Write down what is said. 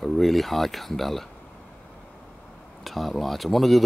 A really high candela type light. And one of the other